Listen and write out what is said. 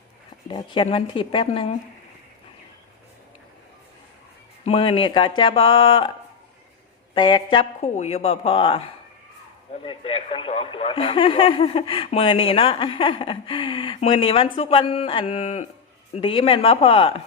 เดี๋ยวเขียนวันที่แป๊บหนึ่ง มื้อนี้ก็จะบ่แตกจับคู่อยู่บ่พ่อ แล้วนี่แตกทั้งสองตัวสามตัว มื้อนี้เนาะ มื้อนี้วันศุกร์วันอันดีแม่นบ่พ่อ